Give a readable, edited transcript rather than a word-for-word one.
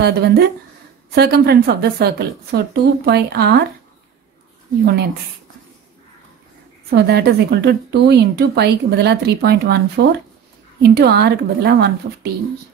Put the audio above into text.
அது வந்து circumference of the circle. So 2 pi r units. So that is equal to 2 into bike பதிலாக 3.14 into ஆருக்கு பதிலாக 150.